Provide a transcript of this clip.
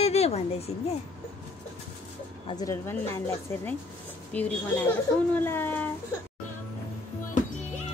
दे भन्दैछिन् क्या। हजुरहरू पनि नानीलाई यसरी नै प्युरी बनाएर खुवाउनु होला।